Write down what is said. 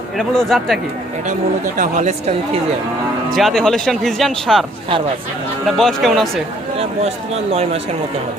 এটা মূলত জাতটা কি? এটা মূলত একটা হলস্টাইন ফ্রিজিয়ান। জাতে হলস্টাইন ফ্রিজিয়ান সার। সার বাচ্চা। এটা বয়স কেমন আছে? এটা বয়স তোমার 9 মাসের মতো হবে।